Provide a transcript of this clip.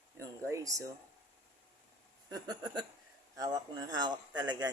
Yung guys, oh. Hawak ng hawak talaga.